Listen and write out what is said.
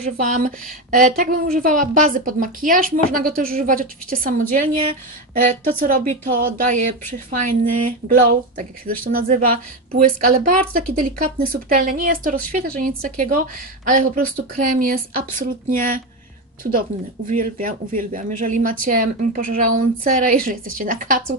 Używam, tak bym używała bazy pod makijaż, można go też używać oczywiście samodzielnie. To, co robi, to daje przefajny glow, tak jak się zresztą nazywa, błysk, ale bardzo taki delikatny, subtelny. Nie jest to rozświetlacz ani nic takiego, ale po prostu krem jest absolutnie cudowny. Uwielbiam, uwielbiam. Jeżeli macie poszerzałą cerę, jeżeli jesteście na kacu,